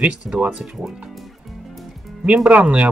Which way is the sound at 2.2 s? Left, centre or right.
Right.